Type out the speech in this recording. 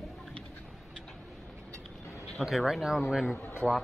Okay, right now I'm in